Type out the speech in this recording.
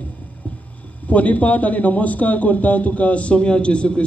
पोनीपाठ आनी नमस्कार करता तुका सोम्या जेजू.